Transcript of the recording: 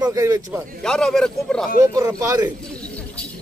கை வச்சுப்பா. யாரா வேற கூப்பிடுறா? கூப்பிடுற பாரு.